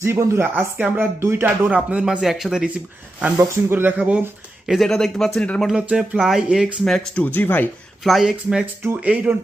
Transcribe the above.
জি বন্ধুরা, আজকে আমরা দুইটা ড্রোন আপনাদের মাঝে একসাথে রিসিভ আনবক্সিং করে দেখাবো। এই যেটা দেখতে পাচ্ছেন, এটার মডেল হচ্ছে fly x max 2। জি ভাই, fly x max 2 এই ড্রোনটা।